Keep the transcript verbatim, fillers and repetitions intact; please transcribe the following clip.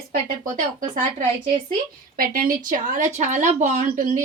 పెట్టకపోతే ఒక్కసారి ట్రై చేసి పెట్టండి, చాలా చాలా బాగుంటుంది.